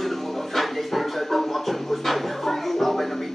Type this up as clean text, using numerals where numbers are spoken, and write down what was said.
មួយបងស្រីនិយាយស្លេមទៅដឹងមាត់ជើងមួយស្រី You all better be.